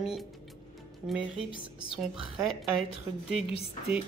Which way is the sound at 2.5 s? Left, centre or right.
Centre.